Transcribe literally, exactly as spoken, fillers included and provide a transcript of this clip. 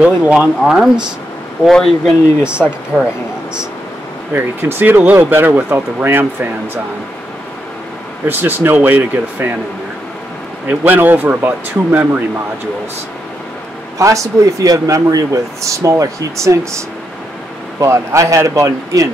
Really long arms, or you're gonna need a second pair of hands. There, you can see it a little better without the RAM fans on. There's just no way to get a fan in there. It went over about two memory modules. Possibly if you have memory with smaller heat sinks, but I had about an inch.